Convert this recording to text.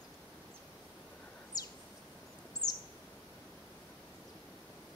(no speech)